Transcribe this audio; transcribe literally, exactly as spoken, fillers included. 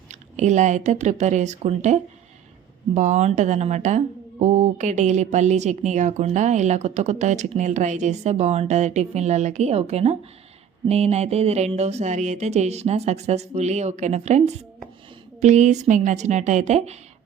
ఇలా అయితే ప్రిపేర్ చేసుకుంటే బాగుంటుంది అనమాట. ఊకే డైలీ పల్లీ చట్నీ కాకుండా ఇలా కొత్త కొత్తగా చట్నీలు ట్రై చేస్తే బాగుంటుంది టిఫిన్లకి, ఓకేనా? నేనైతే ఇది రెండోసారి అయితే చేసిన సక్సెస్ఫుల్లీ, ఓకేనా ఫ్రెండ్స్? ప్లీజ్ మీకు నచ్చినట్టయితే.